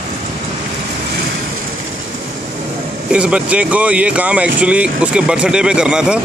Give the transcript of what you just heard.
इस बच्चे को ये काम एक्चुअली उसके बर्थडे पे करना था।